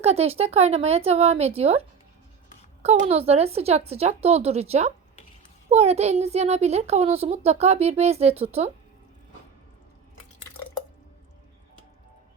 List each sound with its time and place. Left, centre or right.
0.0 s a child's voice: right
2.8 s a child's voice: right